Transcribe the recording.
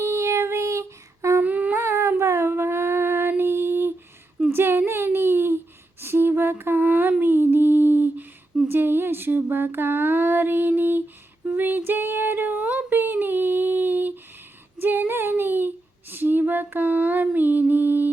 అమ్మా భవానీ జనని శివకామిని జయ శుభకారిణి విజయ రూపిణి జనని శివకామిని.